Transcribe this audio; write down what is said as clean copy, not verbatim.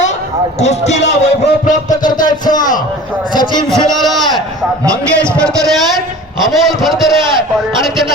कुस्तीला वैभव प्राप्त करतायत. सचिन शेलार आहे, मंगेश फडतरे आहेत, अमोल फडतरे आहे आणि त्यांना.